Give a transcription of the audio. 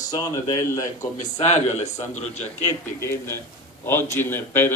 Persona del commissario Alessandro Giacchetti, che oggi per